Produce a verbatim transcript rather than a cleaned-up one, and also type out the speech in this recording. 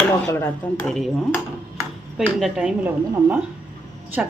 Yellow கலராக தான் தெரியும். இப்போ இந்த டைமில் வந்து நம்ம.